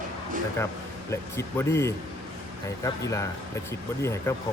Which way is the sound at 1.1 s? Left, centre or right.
Centre.